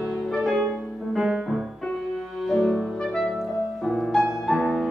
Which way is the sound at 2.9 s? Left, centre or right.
Centre.